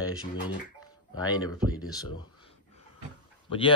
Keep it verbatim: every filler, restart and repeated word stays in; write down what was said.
You in it. I ain't never played this, so. But yeah.